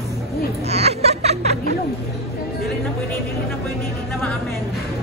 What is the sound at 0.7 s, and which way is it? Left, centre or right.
Music, right.